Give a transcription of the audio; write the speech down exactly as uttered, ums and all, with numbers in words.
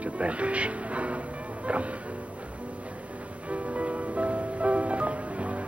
Advantage. Come.